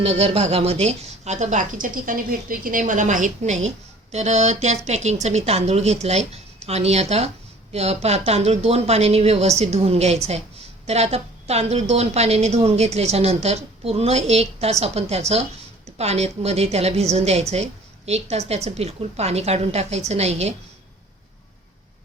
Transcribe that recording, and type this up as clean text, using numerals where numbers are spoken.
नगर भागामध्ये. आता बाकीच्या ठिकाणी भेटतोय की नाही मला माहीत नाही. तर त्याच पॅकिंगचा मी तांदूळ घेतला आहे आणि आता तांदूळ दोन पाण्याने व्यवस्थित धुवून घ्यायचा आहे. तर आता तांदूळ दोन पाण्याने धुवून घेतल्याच्या नंतर पूर्ण 1 तास आपण त्याचं पाण्यामध्ये त्याला भिजून द्यायचं आहे. 1 तास त्याचं बिलकुल पाणी काढून टाकायचं नाही आहे.